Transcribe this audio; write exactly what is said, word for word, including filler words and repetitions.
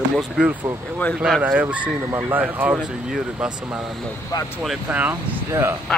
The most beautiful plant I ever seen in my life, harvested and yielded by somebody I know. About twenty pounds, yeah.